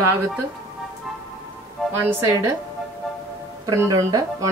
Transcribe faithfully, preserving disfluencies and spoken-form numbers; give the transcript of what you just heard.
ഭാഗത്ത് one side print ഉണ്ട്.